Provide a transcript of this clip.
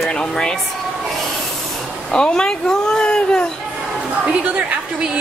And omurice. Oh my god. We could go there after we